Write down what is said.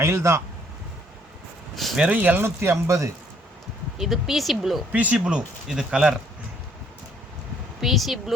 மயில் தான். வெறும் 750. இது PC blue. PC blue இது colour. PC blue.